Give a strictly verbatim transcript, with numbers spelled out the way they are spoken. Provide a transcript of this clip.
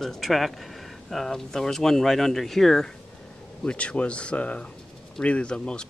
The track. Uh, there was one right under here, which was uh, really the most